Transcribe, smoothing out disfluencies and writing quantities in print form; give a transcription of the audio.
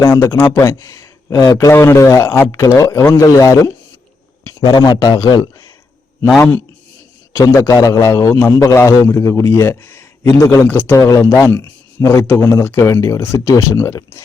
அந்த கினாப்பாய் கிழவனுடைய ஆட்களோ இவங்கள் யாரும் வரமாட்டார்கள். நாம் சொந்தக்காரர்களாகவும் நண்பர்களாகவும் இருக்கக்கூடிய இந்துக்களும் கிறிஸ்தவர்களும் தான் முறைத்து கொண்டு நிற்க வேண்டிய ஒரு சுச்சுவேஷன் வரும்.